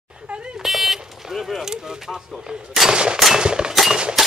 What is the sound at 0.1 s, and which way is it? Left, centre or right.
Vehicle, right.